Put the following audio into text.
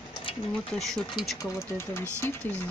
Вот еще тучка вот эта висит.